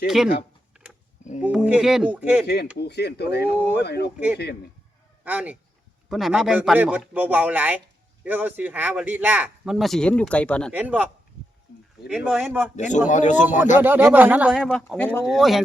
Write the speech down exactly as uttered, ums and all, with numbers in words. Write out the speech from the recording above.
เคน ครับ ปูเคน ปูเคน ปูเคนปูเคนตัวไหนน้อยเนาะปูเคนนี่ เอานี่ เพิ่นให้มาแบ่งปันบ่ บ่เบาหลายเดี๋ยวเขาสิหาวลีลา มันมาสิเห็นอยู่ไกลปานนั้น เห็นบ่เห็นบ่เห็นบ่ เดี๋ยวซูมเอาเดี๋ยวซูมเอา เดี๋ยวเดี๋ยวเดี๋ยว เห็นบ่ ไปนั่นล่ะ เห็นบ่ โอ้ยแห่ง